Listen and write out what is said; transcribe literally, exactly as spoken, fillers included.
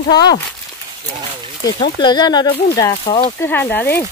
Thôi thì thống lỡ ra nó đâu cũng đã khó cứ hàng đã đi.